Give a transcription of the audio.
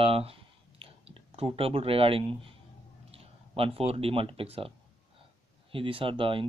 Truth table regarding 1,4 demultiplexer. These are the